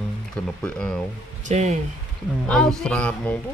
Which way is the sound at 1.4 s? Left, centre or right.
Right.